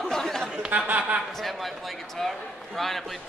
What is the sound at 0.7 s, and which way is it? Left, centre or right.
Chuckle, right.